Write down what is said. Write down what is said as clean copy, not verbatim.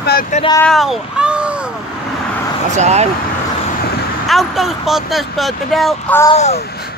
.nl. Oh. Wat zei? Autospotters.nl. Oh.